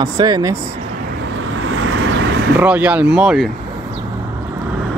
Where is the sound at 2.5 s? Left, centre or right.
Centre.